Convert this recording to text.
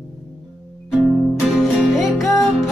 Pick up.